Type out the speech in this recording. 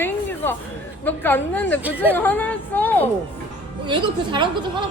개인기가 몇 개 안 되는데 그 중에 하나였어. 얘도 그 잘한 거 중 하나.